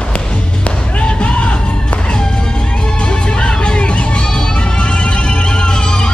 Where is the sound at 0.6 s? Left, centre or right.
Left.